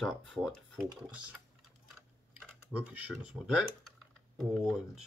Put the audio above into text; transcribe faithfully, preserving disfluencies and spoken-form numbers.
Ford Focus. Wirklich schönes Modell. Und